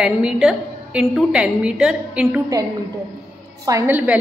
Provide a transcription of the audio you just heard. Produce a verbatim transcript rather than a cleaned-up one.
Ten meter into ten meter into ten meter. Final.